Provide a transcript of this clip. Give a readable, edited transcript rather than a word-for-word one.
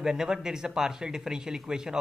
Whenever there is a partial differential equation.